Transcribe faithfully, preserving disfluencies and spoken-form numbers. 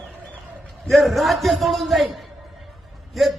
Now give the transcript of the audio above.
हे राज्य सोडून जाईल. हे.